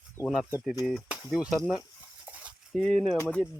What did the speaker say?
उन्हात करते ती दिवसातनं तीन म्हणजे.